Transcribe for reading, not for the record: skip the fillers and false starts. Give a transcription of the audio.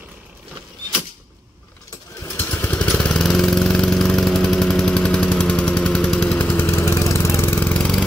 (no speech)